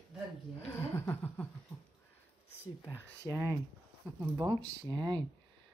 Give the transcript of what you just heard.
Donne bien, hein? Super chien. Bon chien.